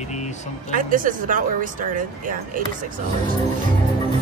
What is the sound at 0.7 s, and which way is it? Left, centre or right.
Speech, right.